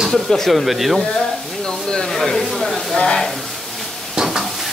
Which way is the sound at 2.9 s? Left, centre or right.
Left.